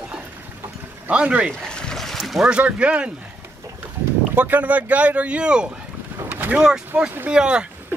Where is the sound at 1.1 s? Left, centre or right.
Right.